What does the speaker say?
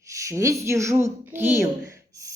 Шість жуків.